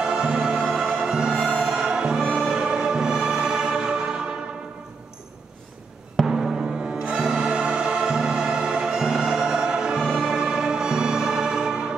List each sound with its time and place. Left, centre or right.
0.0 s music: centre
6.2 s music: centre